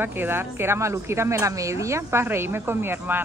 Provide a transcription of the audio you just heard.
A quedar, que era maluquita, me la medía para reírme con mi hermana.